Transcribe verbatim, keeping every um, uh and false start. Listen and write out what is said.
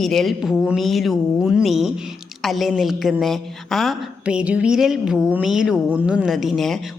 വിരൽ ഭൂമിയിലൂന്നി അല്ലേ നിൽക്കുന്നത്? ആ പെരുവിരൽ ഭൂമിയിൽ ഊന്നുന്നതിന്.